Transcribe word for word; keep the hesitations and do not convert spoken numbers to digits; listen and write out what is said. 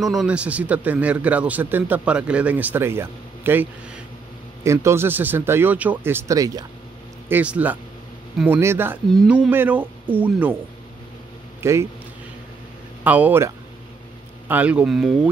No necesita tener grado setenta para que le den estrella. ¿Ok? Entonces sesenta y ocho estrella es la moneda número uno. ¿Ok? Ahora, algo muy